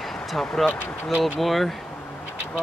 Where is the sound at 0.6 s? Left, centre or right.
Centre.